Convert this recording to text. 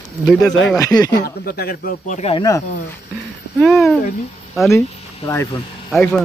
दुइटै छ है भाइ। हातमा प्याकेट पड्का होइन। अनि? तर आइफोन। आइफोन।